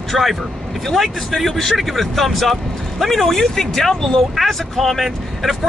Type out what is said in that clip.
Driver. If you like this video, be sure to give it a thumbs up. Let me know what you think down below as a comment. And of course,